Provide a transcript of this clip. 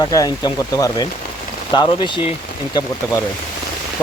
টাকা ইনকাম করতে পারবেন, তারও বেশি ইনকাম করতে পারবেন।